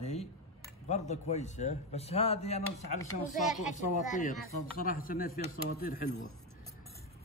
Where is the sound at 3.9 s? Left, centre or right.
Left.